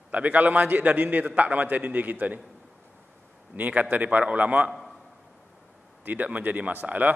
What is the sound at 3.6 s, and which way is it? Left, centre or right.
A man's voice, right.